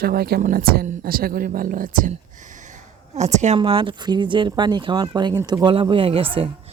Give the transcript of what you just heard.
সবাই কেমন আছেন? আশা করি ভালো আছেন। আজকে আমার ফ্রিজের পানি খাওয়ার পরে কিন্তু গলা বইয়া গেছে।